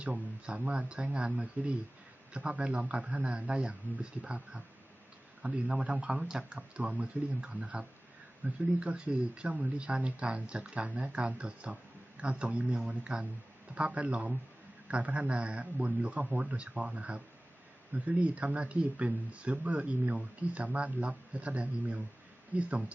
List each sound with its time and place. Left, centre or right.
0.0 s speech: right
6.6 s speech: right